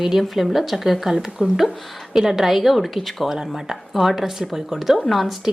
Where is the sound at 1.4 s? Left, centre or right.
Centre.